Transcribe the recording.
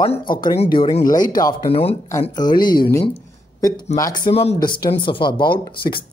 One occurring during late afternoon and early evening with maximum distance of about 6.